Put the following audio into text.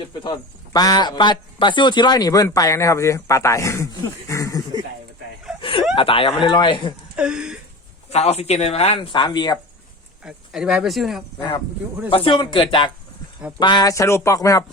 ไปทอด ปลาซิวที่ลอยหนีเพื่อนไปยังนะครับสิปลาตาย ปลาตายครับไม่ได้ลอย ขาดออกซิเจนในประมาณ3 วีครับ อธิบายไปซิ่วนะครับ นะครับ ปลาซิวมันเกิดจาก ปลาชะโดปอกไหมครับ